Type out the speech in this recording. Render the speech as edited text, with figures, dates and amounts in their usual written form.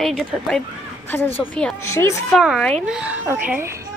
I need to put my cousin Sophia. She's fine, okay.